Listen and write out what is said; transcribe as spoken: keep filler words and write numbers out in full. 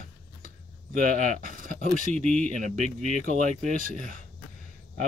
The uh, O C D in a big vehicle like this, I